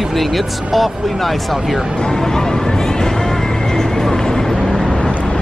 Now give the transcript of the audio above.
Evening. It's awfully nice out here.